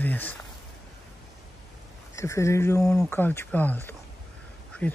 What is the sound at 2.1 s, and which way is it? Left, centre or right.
Speech, centre.